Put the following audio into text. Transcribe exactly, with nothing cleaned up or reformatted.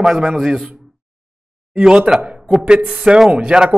Mais ou menos isso. E outra, competição gera